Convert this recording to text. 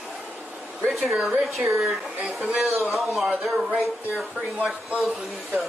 Richard and Richard and Camilo and Omar, they're right there pretty much close with each other.